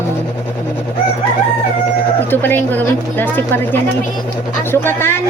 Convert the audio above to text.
Ito pala yung gagawin. Plastic para dyan eh. Sukatan.